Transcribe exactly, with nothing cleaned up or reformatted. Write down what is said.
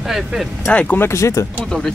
Hey Finn. Hey, kom lekker zitten. Goed ook dat